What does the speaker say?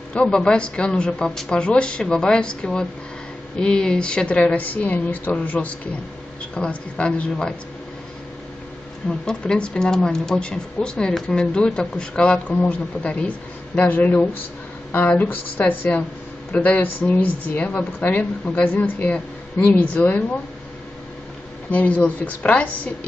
То Бабаевский, он уже пожестче, Бабаевский вот. И Щедрая Россия, у них тоже жесткие шоколадки, их надо жевать. Вот, ну, в принципе, нормально. Очень вкусный, рекомендую. Такую шоколадку можно подарить. Даже люкс. А люкс, кстати, продается не везде. В обыкновенных магазинах я не видела его. Я видела в Фикс Прайсе.